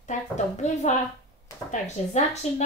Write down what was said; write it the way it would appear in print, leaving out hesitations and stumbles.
Tak to bywa. Także zaczynamy.